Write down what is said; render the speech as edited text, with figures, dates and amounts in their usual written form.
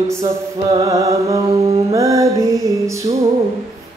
صفى وما بيشوف.